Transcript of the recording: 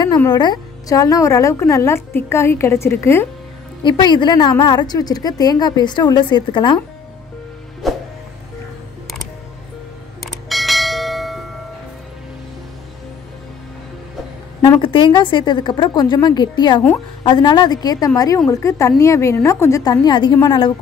நம்மளோட சால்னா ஓரளவுக்கு நல்லா திக்காகி கிடச்சிருக்கு. இப்போ இதில் நாம் அரைச்சி வச்சிருக்க தேங்காய் பேஸ்ட்டை உள்ளே சேர்த்துக்கலாம். நமக்கு தேங்காய் சேர்த்ததுக்கப்புறம் கொஞ்சமாக கெட்டியாகும். அதனால அதுக்கேற்ற மாதிரி உங்களுக்கு தண்ணியாக வேணும்னா கொஞ்சம் தண்ணி அதிகமான அளவு.